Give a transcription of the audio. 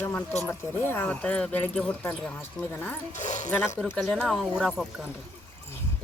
ಮಣ್ಣು ತೊಗೊಂಬರ್ತೀವಿ ರೀ. ಅವತ್ತು ಬೆಳಗ್ಗೆ ಹುಡ್ತಾನೆ ರೀ ಅವ. ಅಷ್ಟಮಿ ದಿನ ಗಣಪ ಇರುಕಲ್ಲೇನ ಅವ ಊರಾಗ ಹೋಗ್ತಾನೆ ರೀ.